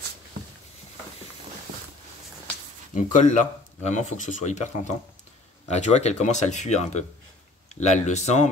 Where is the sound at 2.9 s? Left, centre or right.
Left.